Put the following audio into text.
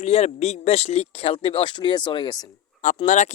অস্ট্রেলিয়ার Big Bash league খেলতে Australia চলে গেছেন। আপনারা কি?